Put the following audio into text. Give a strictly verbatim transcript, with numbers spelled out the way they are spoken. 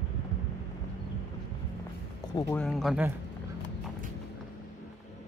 公園がね。